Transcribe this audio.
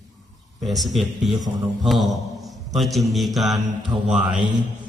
81 ปีของหลวงพ่อ ก็จึงมีการถวาย